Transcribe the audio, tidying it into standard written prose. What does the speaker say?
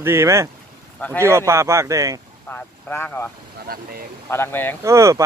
ดีไหม เมื่อกี้ว่าปลาปากแดง ปลาร่างเหรอ ปลาดังแดง ปลาดังแดง เออ